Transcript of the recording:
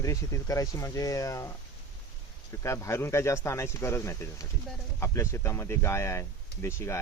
सेंद्रिय शेती करायची म्हणजे काय बाहेरून काय जास्त आणायची गरज नाही त्याच्यासाठी. आपल्या शेतामध्ये गाय आहे, देशी गाय.